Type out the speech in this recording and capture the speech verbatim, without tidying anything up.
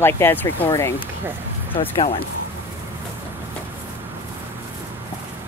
Like that, it's recording. Okay. So it's going.